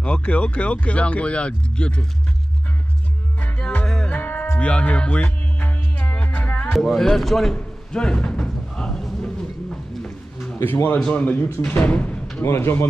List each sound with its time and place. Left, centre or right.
0.0 s speech: left
3.3 s music: left
3.8 s music: centre
4.1 s music: left
6.7 s speech: centre
7.5 s speech: centre
8.7 s music: centre
9.2 s a sound: centre
10.6 s speech: left
11.0 s speech: centre
11.6 s speech: left
12.4 s speech: left